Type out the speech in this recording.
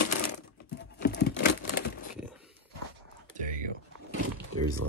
Okay, there you go. There's the